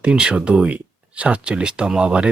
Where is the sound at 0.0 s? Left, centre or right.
Centre.